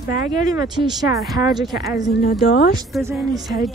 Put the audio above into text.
برگردیم و توی شهر هر جا که از اینا داشت بزنیم سر.